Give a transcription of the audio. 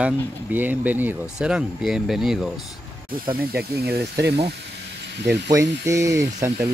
Bienvenidos, serán bienvenidos. Justamente aquí en el extremo del puente Santa Lucía.